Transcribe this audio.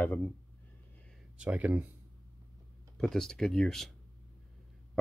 So I can put this to good use.